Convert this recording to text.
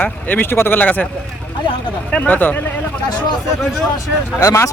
এই মিষ্টি কত করে লাগাছে? কত? মাছ।